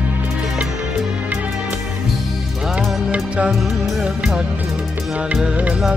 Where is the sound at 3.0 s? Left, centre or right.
Right.